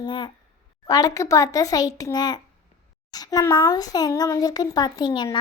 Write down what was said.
வடக்கு பார்த்த சைட்டுங்க. நம்ம ஆஃபீஸ் எங்கே வந்துருக்குன்னு பார்த்தீங்கன்னா.